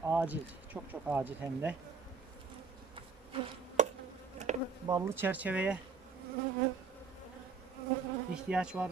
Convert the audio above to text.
Acil, çok çok acil hem de. Ballı çerçeveye ihtiyaç var.